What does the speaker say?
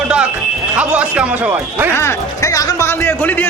ডাক খাবো আজকে আমরা সবাই। হ্যাঁ, এই আগান বাগান দিয়ে গলি দিয়ে।